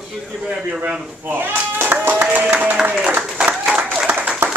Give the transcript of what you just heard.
Let's give Abby a round of applause. Yay!